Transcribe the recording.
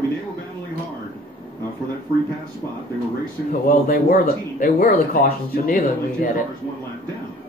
I mean, they were battling hard for that free pass spot. They were racing. Well, they were the caution, so neither of them get it. One lap down.